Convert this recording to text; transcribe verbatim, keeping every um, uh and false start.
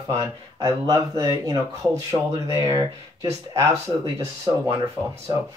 Fun. I love the, you know, cold shoulder there. Just absolutely just so wonderful. So.